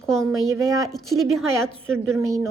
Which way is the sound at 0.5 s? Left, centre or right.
Centre.